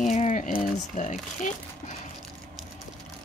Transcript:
Here is the kit.